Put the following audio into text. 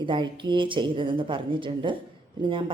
ഇതഴിക്കുകയേ ചെയ്യരുതെന്ന് പറഞ്ഞിട്ടുണ്ട്. പിന്നെ ഞാൻ